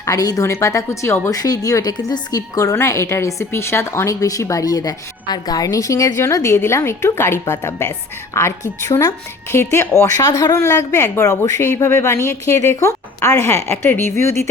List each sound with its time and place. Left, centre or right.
0.0 s a woman's voice: left
1.3 s a woman's voice: left
2.7 s a woman's voice: left